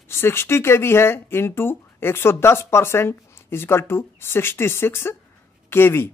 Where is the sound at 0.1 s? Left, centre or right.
Left.